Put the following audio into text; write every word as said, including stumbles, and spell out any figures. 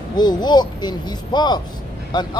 Will walk in his paths, and